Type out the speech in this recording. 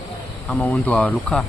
Ama untu lukha.